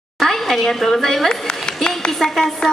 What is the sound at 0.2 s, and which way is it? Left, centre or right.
A woman's voice, centre.